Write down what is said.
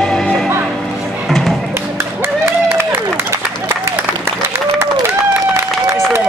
Thanks very much.